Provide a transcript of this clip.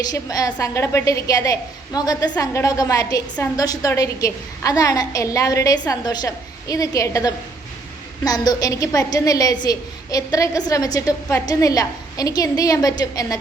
ദേഷ്യം സങ്കടപ്പെട്ടിരിക്കാതെ മുഖത്തെ സങ്കടമൊക്കെ മാറ്റി സന്തോഷത്തോടെ ഇരിക്കെ, അതാണ് എല്ലാവരുടെയും സന്തോഷം. ഇത് കേട്ടതും നന്ദു, എനിക്ക് പറ്റുന്നില്ല ചേച്ചി, എത്രയൊക്കെ ശ്രമിച്ചിട്ടും പറ്റുന്നില്ല, എനിക്ക് എന്ത് ചെയ്യാൻ പറ്റും എന്നൊക്കെ.